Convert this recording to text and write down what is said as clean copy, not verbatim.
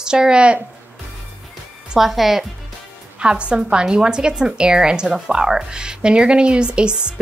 Stir it, fluff it, have some fun. You want to get some air into the flour. Then you're gonna use a spoon.